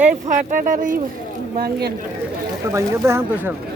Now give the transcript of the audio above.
এই ফাটাটারই ভাঙ্গেন। একটা ভাঙ্গে দেখান তো স্যার।